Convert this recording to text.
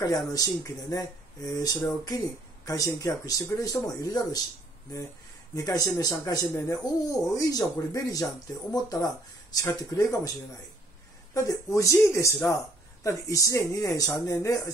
かり新規でね、それを機に回線契約してくれる人もいるだろうし、ね、2回線目、3回線目ね、おお、いいじゃん、これ便利じゃんって思ったら使ってくれるかもしれない。だって、おじいですら、だって1年、2年、3年ね、